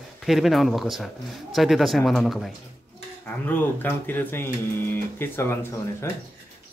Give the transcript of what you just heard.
फेरि पनि आउनुभएको छ चैते दसैँ मनाउनको लागि। हाम्रो गाउँतिर चाहिँ के चलन छ भने सर,